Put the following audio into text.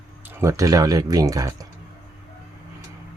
งวดที่แล้วเลขวิ่งกัน